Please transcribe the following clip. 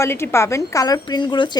Quality পাবেন, colour প্রিন্টগুলো।